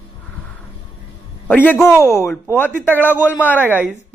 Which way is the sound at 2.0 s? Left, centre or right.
Left.